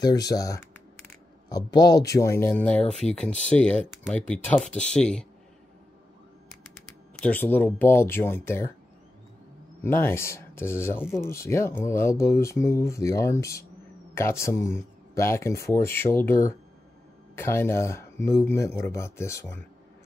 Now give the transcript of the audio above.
There's a ball joint in there, if you can see it. Might be tough to see. There's a little ball joint there. Nice. Does his elbows? Yeah, little elbows move. The arms got some back and forth shoulder kind of movement. What about this one?